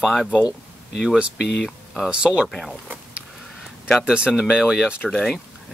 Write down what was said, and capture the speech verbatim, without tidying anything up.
five volt U S B uh, solar panel. Got this in the mail yesterday.